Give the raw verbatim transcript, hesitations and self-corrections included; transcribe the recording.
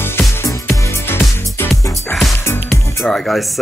All right, guys.